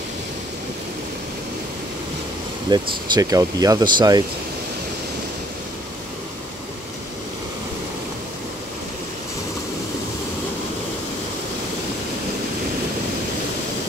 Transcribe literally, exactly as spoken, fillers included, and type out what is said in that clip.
Let's check out the other side.